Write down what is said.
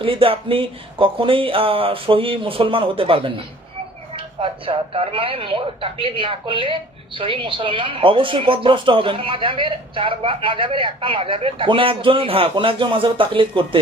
তাকলিদে আপনি কখনোই সহি মুসলমান হতে পারবেন না। আচ্ছা, তার মানে তাকলিদ না করলে সহি মুসলমান অবশ্যই পথভ্রষ্ট হবেন। চার মাযহাবের একটা মাযহাবের কোন একজনের, হ্যাঁ, কোন একজন মাযহাবের তাকলিদ করতে।